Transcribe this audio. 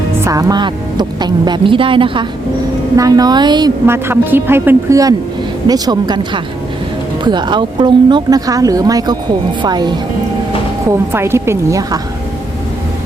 สามารถตกแต่งแบบนี้ได้นะคะ นางน้อยมาทำคลิปให้เพื่อนๆได้ชมกันค่ะ เผื่อเอากรงนกนะคะ หรือไม่ก็โคมไฟ โคมไฟที่เป็นอย่างนี้ค่ะ